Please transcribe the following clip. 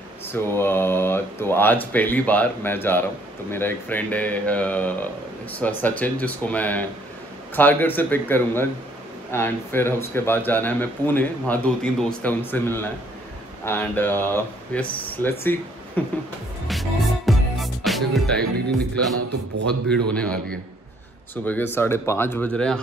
सो तो आज पहली बार मैं जा रहा हूँ। तो मेरा एक फ्रेंड है सचिन, जिसको मैं खारघर से पिक करूँगा एंड फिर उसके बाद जाना है मैं पुणे, वहाँ 2-3 दोस्त हैं उनसे मिलना है। And yes let's see. आज अगर टाइमली नहीं निकला ना तो बहुत भीड़ होने वाली है। सुबह के 5:30 बज रहे हैं।